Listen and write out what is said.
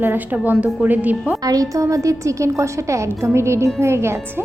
আঁচটা বন্ধ করে দিব। আর এই তো আমাদের চিকেন কষাটা একদমই রেডি হয়ে গেছে।